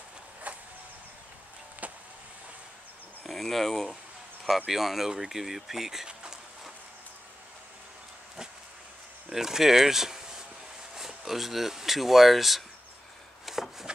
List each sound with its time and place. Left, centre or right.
0.5 s vehicle: right
1.8 s vehicle: right
3.3 s speech: centre
9.3 s speech: centre
13.5 s a sound: centre